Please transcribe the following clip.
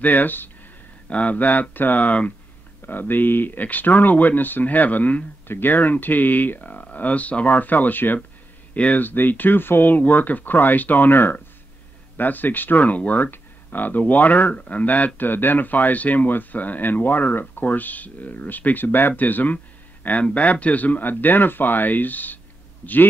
This, that the external witness in heaven to guarantee us of our fellowship is the twofold work of Christ on earth. That's the external work. The water, and that identifies him with, and water, of course, speaks of baptism, and baptism identifies Jesus.